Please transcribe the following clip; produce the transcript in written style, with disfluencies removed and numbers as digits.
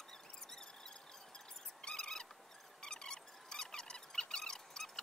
(no speech)